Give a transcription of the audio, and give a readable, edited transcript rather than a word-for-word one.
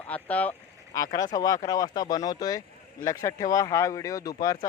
आता 11, 11:15 वाजता बनवतो आहे. लक्षात ठेवा, हा व्हिडिओ दुपारचा.